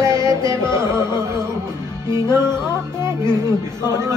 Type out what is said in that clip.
れても祈ってる。